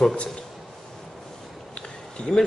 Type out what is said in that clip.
Sind. Die E-Mail.